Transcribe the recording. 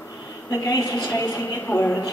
The gaze was facing inwards.